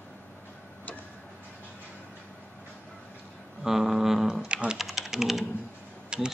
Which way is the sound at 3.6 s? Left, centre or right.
Centre.